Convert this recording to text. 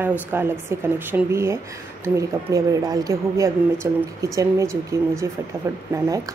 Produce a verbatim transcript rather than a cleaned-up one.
है, उसका अलग से कनेक्शन भी है। तो मेरे कपड़े वगैरह डाल के हो गए। अभी मैं चलूँगी किचन में, जो कि मुझे फटाफट बनाना है।